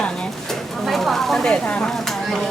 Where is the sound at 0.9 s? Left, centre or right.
Centre.